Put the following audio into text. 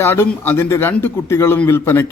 ആടും അതിന്റെ രണ്ട് കുട്ടികളും വിൽപ്പനയ്ക്ക്.